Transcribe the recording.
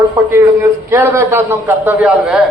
ಪಟ್ಟಿ ಹಿಡಿದು ನಿಲ್ಸಿ ಕೇಳಬೇಕಾದ ನಮ್ ಕರ್ತವ್ಯ ಅಲ್ವೇ?